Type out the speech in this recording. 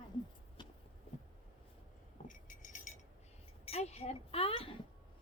I have a